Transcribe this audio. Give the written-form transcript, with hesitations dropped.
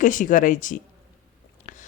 कशी करायची.